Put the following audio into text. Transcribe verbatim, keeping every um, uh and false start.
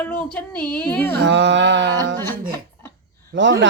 ลูกฉันหนี อ๋อ ร้อง